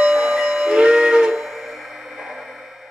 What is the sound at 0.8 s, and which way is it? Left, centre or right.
Music, centre.